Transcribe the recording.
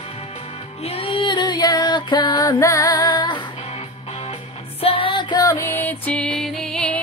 緩やかな坂道に。